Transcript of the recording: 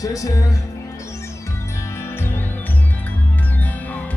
谢谢。